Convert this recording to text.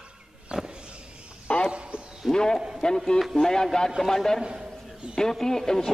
अब न्यू यानी कि नया guard commander duty.